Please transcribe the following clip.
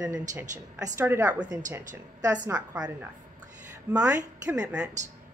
An intention. I started out with intention. That's not quite enough. My commitment.